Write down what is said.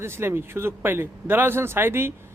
ইসলামী সুযোগ পাইলে। দেলাওয়ার হোসাইন সাঈদী।